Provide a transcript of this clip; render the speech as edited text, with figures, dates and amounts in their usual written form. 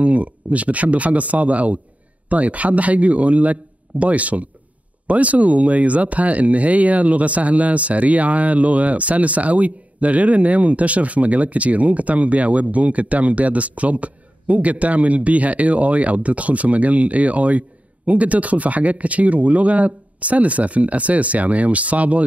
مش بتحب الحاجة الصعبة قوي. طيب حد هيجي يقول لك Python. Python مميزاتها ان هي لغة سهلة سريعة، لغة سلسه قوي، ده غير ان هي منتشرة في مجالات كتير، ممكن تعمل بيها ويب، ممكن تعمل بيها desktop، ممكن تعمل بيها AI أو تدخل في مجال ال AI، ممكن تدخل في حاجات كتير، ولغة سلسه في الأساس، يعني هي مش صعبة.